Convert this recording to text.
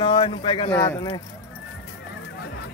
Nós não pega nada, né?